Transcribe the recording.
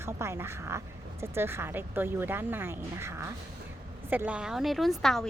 เข้าไปนะคะ จะเจอขาเหล็กตัว U ด้านในนะคะ เสร็จแล้วในรุ่น Star